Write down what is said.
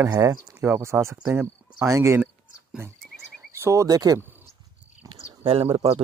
है कि वापस आ सकते हैं, आएंगे नहीं। सो देखें, पहले नंबर पर तो।